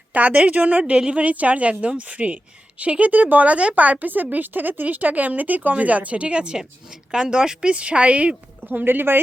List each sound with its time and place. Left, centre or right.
0.1 s a woman's voice: right
4.0 s a woman's voice: right
8.6 s speech: right